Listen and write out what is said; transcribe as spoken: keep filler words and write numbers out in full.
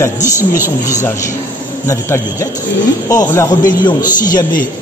La dissimulation du visage n'avait pas lieu d'être. Or, la rébellion, si jamais.